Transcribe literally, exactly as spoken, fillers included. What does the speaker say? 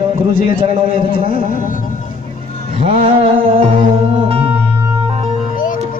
गुरु जी के चरणों में रचना। हाँ।